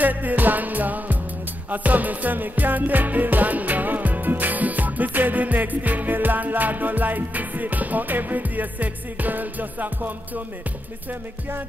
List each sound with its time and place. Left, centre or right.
0.0 s music: right